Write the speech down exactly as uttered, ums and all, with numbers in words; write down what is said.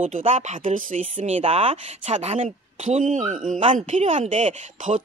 모두 다 받을 수 있습니다. 자, 나는 분만 필요한데 더